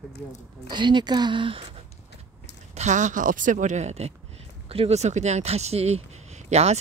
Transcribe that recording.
그러니까 다 없애버려야 돼. 그리고서 그냥 다시 야생.